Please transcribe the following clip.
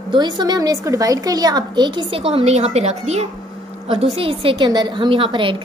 दो हिस्सों में हमने इसको डिवाइड कर लिया। अब एक हिस्से को हमने यहाँ पे रख दिया और दूसरे हिस्से के अंदर हम यहाँ पर ऐड।